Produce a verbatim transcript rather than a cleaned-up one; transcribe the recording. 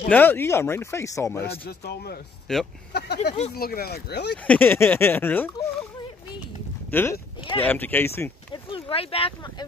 No, you got him right in the face almost. Yeah, just almost. Yep. He's looking at it like, really? Really? Oh, hit me. Did it? Yeah. The empty casing. It flew right back. My,